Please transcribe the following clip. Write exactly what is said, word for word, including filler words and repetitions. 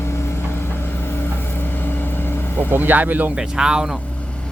พวกผมย้ายไปลงแต่เช้าเนาะ